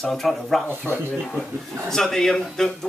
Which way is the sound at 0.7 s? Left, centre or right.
Right.